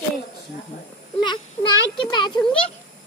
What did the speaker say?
मैं आके बैठूंगी।